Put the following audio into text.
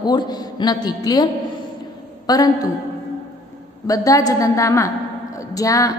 નથી. ક્લિયર? પરંતુ બધા જ ધંધામાં જ્યાં